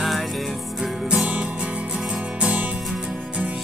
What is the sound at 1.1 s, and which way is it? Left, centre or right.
Music, right.